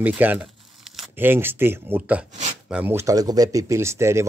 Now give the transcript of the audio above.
Mikään hengsti, mutta mä en muista, oliko Vepi Pilsteeni.